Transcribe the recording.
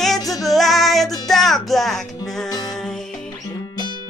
Into the light of the dark black night.